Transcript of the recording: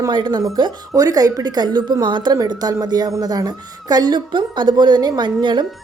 നമുക്ക് ഒരു കൈപ്പിടി കല്ലുപ്പ് മാത്രം എടുത്താൽ മതിയാകുന്നതാണ്. കല്ലുപ്പും അതുപോലെ തന്നെ മഞ്ഞളും.